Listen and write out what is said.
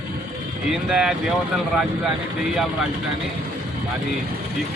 ఏందా దేవతల రాజధాని, దెయ్యాల రాజధాని. మరి ఈ